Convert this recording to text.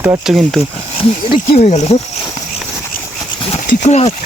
পারছো কিন্তু। এটা কি হয়ে গেল তোর? ঠিক করে হাত।